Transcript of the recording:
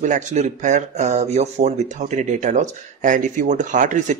Will actually repair your phone without any data loss. And if you want to hard reset